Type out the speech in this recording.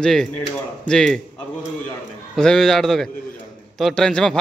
जी। नेड़े वाला। जी। अब उसे उजाड़ देंगे। उसे भी उजाड़ दोगे? उसे उजाड़ देंगे। तो ट्रेंच में।